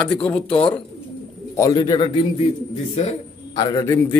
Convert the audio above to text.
আদি কবুতর অলরেডি একটা ডিম দিছে, আর একটা ডিম।